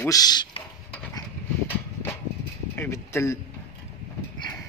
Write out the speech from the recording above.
واش يبدل.